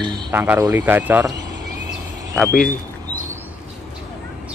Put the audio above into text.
tangkar oli gacor. Tapi.